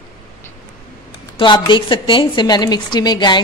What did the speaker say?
तो आप देख सकते हैं इसे मैंने मिक्सी में ग्राइंड।